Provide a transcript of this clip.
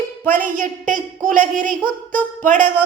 பலியிட்டு குலகிரி குத்து படகொ.